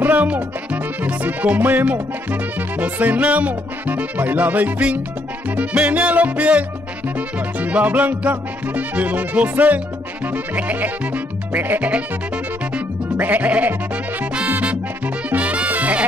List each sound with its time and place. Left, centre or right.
0.0 s music: right